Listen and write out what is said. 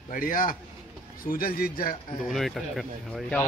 बढ़िया, सूजल जीत जाए। दोनों ही टक्कर है भाई। क्या?